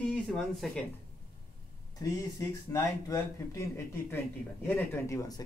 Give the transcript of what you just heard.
21 second, 3 6 9 12 15 18 21, ये नहीं 21 second.